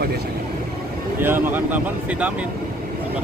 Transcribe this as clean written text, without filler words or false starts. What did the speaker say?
Biasanya? Ya makan tambahan vitamin.